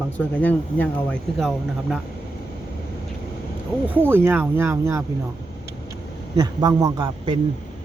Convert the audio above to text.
บางส่วนก็ยังเอาไว้คือเก่านะครับนะ โอ้โหยาวยาวยาวพี่น้อง เนี่ยบางหมองก็เป็น